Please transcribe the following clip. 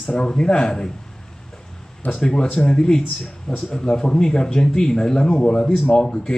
Straordinari, la speculazione edilizia, la formica argentina e la nuvola di smog che